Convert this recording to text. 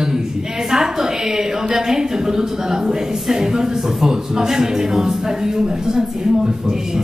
Esatto, e ovviamente prodotto dalla US Records, Per forza, US ovviamente Records. nostra, di Umberto Sansielmo. Per forza. E